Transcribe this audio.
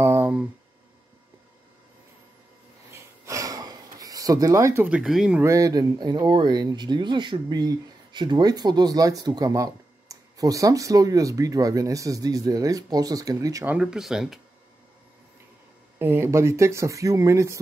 So the light of the green, red, and orange, the user should wait for those lights to come out. For some slow USB drive and SSDs, the erase process can reach 100%, but it takes a few minutes.